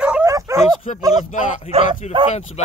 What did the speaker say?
He's crippled if not. He got through the fence about.